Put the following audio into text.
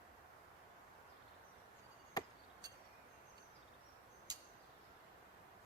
(no speech)